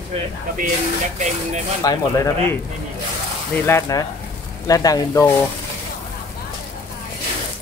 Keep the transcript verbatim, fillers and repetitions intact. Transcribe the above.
กระเบนยักษ์แดงไดมอนด์ ไปหมดเลยนะพี่ นี่แรดนะ แรดดังอินโด